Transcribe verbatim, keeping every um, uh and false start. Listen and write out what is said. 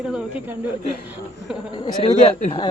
നോക്കി കണ്ടുപിടിച്ചു. ശ്രീവിദ്യ.